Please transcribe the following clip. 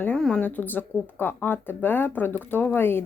У мене тут закупка АТБ, продуктова і.